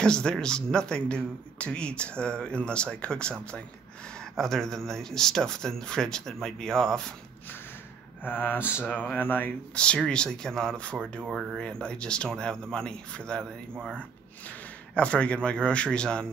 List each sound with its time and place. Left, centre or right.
0.0 s speech: centre
8.2 s speech: left
8.5 s mantra: centre
8.8 s speech: left
10.0 s speech: centre